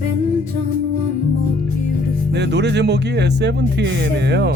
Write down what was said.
네, 노래 제목이 세븐틴이에요.